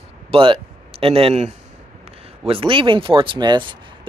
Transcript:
And then was leaving Fort Smith.